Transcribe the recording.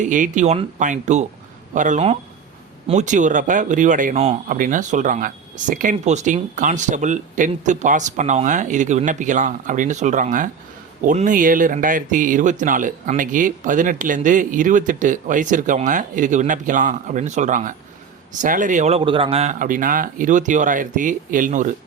81.2 வரலும் மூச்சு விடுறப்ப விரிவடையணும் அப்படின்னு சொல்கிறாங்க. Second posting constable, 10th pass பண்ணவங்க இதுக்கு விண்ணப்பிக்கலாம் அப்படின்னு சொல்கிறாங்க. 1/7/2024 அன்னைக்கு 18லேருந்து 28 வயசு இருக்கவங்க இதுக்கு விண்ணப்பிக்கலாம் அப்படின்னு சொல்கிறாங்க. சேலரி எவ்வளோ கொடுக்குறாங்க அப்படின்னா 21,700.